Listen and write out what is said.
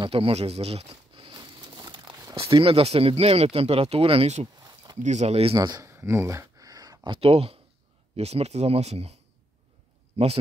To može izdržati. S time da se ni dnevne temperature nisu dizale iznad nule. A to je smrt za maslinu. Maslina.